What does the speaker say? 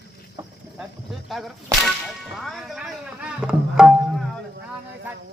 தட்டு தகரம். வாங்கலன்னா.